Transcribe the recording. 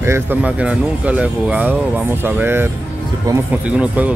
Esta máquina nunca la he jugado. Vamos a ver si podemos conseguir unos juegos.